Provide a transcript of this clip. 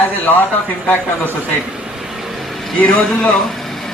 Has a lot of impact on the society. ఈ రోజుల్లో.